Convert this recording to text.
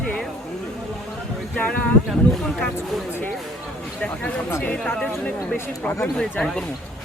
যারা নতুন কাজ করছে, দেখা যাচ্ছে তাদের জন্য একটু বেশি প্রবলেম হয়ে যায়।